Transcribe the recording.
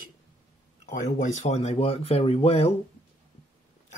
I always find they work very well.